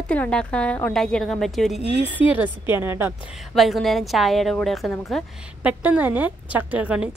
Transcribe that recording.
ഉണ്ടാക്കിയെടുക്കാൻ പറ്റിയ ഒരു ഈസി റെസിപ്പിയാണ് കേട്ടോ. വൈകുന്നേരം ചായയുടെ കൂടെയൊക്കെ നമുക്ക് പെട്ടെന്ന് തന്നെ ചക്ക കൊണ്ട്.